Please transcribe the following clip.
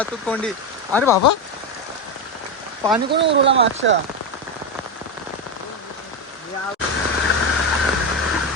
तू कोंडी. अरे बाबा, पाणी कोणी उरवला मागच्या?